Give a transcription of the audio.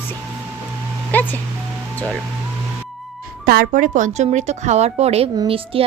ঠিক আছে, চলো। তারপরে পঞ্চামৃত খাওয়ার পরে মিষ্টি।